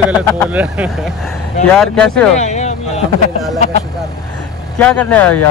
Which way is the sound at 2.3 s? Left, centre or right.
Left.